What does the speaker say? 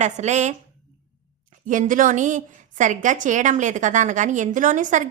అసలే ఎందులోని సరిగ్గా చేయడం లేదు కదా అనగాని, ఎందులోని సరిగ్గా.